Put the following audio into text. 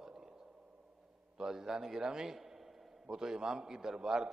दिया था। तो अज़ीज़ान गिरामी, वो तो इमाम की दरबार।